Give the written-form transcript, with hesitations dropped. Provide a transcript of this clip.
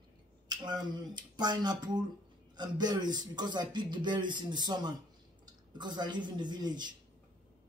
Pineapple and berries, because I pick the berries in the summer because I live in the village.